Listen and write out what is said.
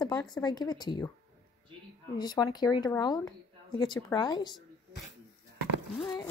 The box if I give it to you? You just want to carry it around? You get your prize? All right.